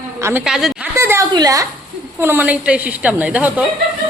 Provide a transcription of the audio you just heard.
আমি কাজে হাতে দাও তুলা, কোনো মানে একটা সিস্টেম নাই, দেখো তো।